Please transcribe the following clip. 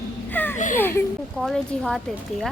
ಕಾಲೇಜಿಗೆ ಹೋತೈತಿ ಈಗ.